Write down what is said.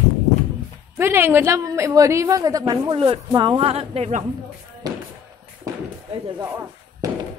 Bên này người ta mẹ vừa đi phát người ta bắn một lượt pháo hoa đẹp lắm. Bây giờ rõ à?